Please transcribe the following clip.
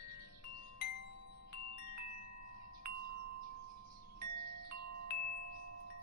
(no speech)